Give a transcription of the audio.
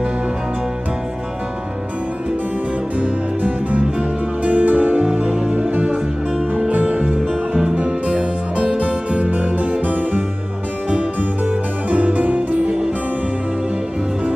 (no speech)